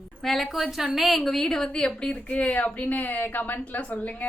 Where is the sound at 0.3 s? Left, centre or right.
Centre.